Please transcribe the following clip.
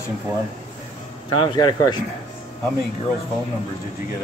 For him. Tom's got a question. How many girls' phone numbers did you get?